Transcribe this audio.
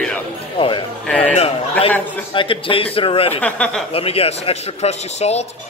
Oh yeah. And no, I could taste it already. Let me guess, extra crusty salt?